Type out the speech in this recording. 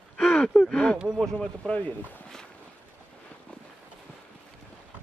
Но мы можем это проверить.